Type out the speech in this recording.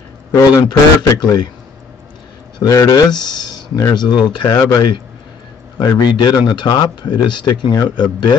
Rolled in perfectly. So there it is. And there's a little tab I redid on the top. It is sticking out a bit.